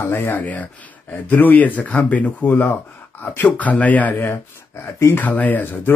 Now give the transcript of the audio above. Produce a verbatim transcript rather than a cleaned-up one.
လိုက်ရတယ်အဲသူတို့ရဲ့စခန်းဘယ်နှခုလောက်အဖြုတ်ခံလိုက်ရတယ်အတင်းခံလိုက်ရဆိုသူ။